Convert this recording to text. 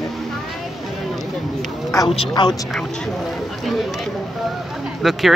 Ouch, ouch, ouch. Look here.